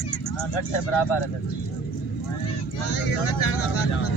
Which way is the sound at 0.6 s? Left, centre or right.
Left.